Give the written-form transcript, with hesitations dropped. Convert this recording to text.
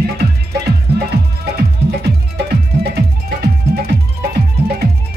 (no speech)